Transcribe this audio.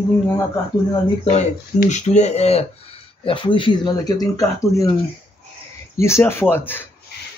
Iluminando a cartolina ali, que tá no estúdio é full difícil, mas aqui eu tenho cartolina, né? Isso é a foto.